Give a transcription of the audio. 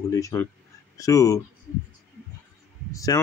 Triangulation. So 7.